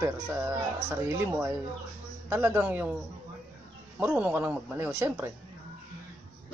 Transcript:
Sa sarili mo ay talagang yung marunong ka nang magmaneho, syempre.